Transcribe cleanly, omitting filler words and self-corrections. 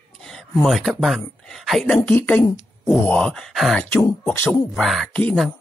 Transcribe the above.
Mời các bạn hãy đăng ký kênh của Hà Trung Cuộc Sống và Kỹ Năng.